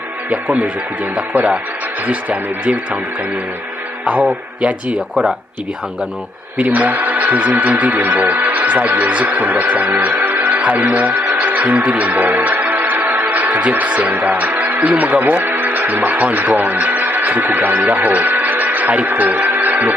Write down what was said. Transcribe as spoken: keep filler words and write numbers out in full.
Yakomeje kugenda akora byinshi cyane bigiye bitandukanye, aho yagiye akora ibihangano birimo nk'izindi ndirimbo zagiye zikundwa cyane, harimo nk'indirimbo Tujye Gusenga. Uyu mugabo ni Mahoni Boni turi kuganiraho, ariko.